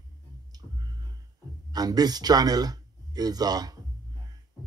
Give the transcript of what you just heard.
And this channel is a